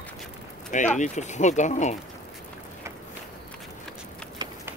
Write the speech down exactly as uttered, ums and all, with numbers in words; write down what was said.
Hey, you need to slow down.